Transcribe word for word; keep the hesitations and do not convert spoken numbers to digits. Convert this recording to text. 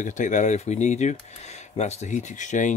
We can take that out if we need to. And that's the heat exchange.